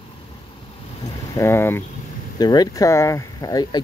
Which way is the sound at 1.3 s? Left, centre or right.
Centre.